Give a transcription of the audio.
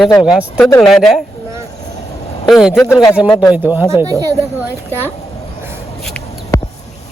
তেঁতুল গাছ, তেঁতুল নাই রে। এই তেঁতুল গাছের মতো হইতো, হাসাইতো। দেখো একটা।